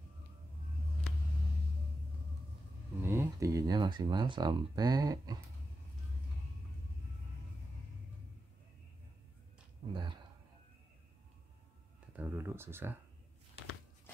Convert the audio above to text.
Ini tingginya maksimal sampai, bentar, kita tahu dulu, susah.